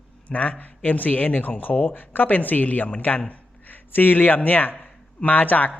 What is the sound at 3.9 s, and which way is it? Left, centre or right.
Speech, left.